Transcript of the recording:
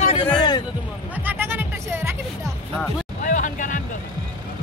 কাটা কানেক্ট রাখি।